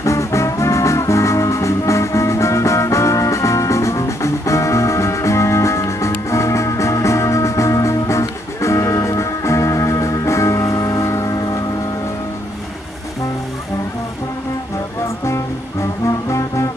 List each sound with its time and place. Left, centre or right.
0.0 s music: left
11.2 s music: left
16.3 s music: left